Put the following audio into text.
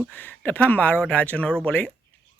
တစ်ဖက်မှာတော့ဒါကျွန်တော်တို့ပေါ့လေ။